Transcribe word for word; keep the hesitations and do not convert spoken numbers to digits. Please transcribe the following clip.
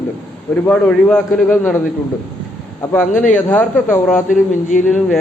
ഒരുപാട് ഒഴിവാക്കലുകൾ നടന്നിട്ടുണ്ട്. അപ്പോൾ അങ്ങനെ യഥാർത്ഥ തൗറാത്തിലും ഇഞ്ചീലിലും.